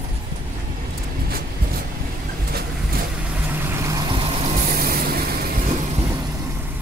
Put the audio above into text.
(no speech)